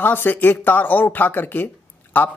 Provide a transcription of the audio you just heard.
यहाँ से एक तार और उठा करके आप